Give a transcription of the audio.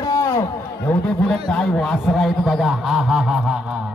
एवढे पुढे काय वासर आहेत बघा. हा हा हा हा हा.